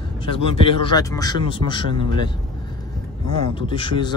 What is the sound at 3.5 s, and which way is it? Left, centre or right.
Speech, centre.